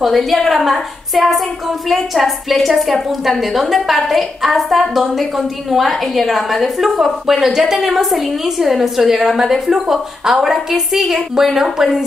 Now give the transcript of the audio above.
Del diagrama se hacen con flechas, flechas que apuntan de dónde parte hasta dónde continúa el diagrama de flujo. Bueno, ya tenemos el inicio de nuestro diagrama de flujo. Ahora, ¿qué sigue? Bueno, pues